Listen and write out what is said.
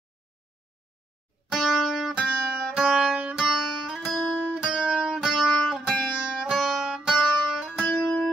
(no speech)